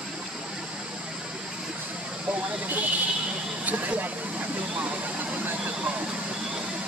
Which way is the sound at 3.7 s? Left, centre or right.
Right.